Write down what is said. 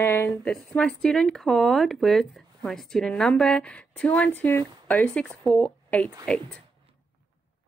And this is my student card with my student number 21206488.